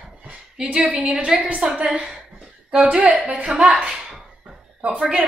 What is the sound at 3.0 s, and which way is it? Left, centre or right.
Speech, right.